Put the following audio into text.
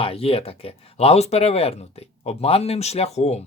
є таке. Лагус перевернутий. Обманним шляхом.